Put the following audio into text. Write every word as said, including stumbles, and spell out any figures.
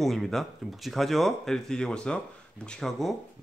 입니다. 좀 묵직하죠? 헤리티지가 벌써 묵직하고.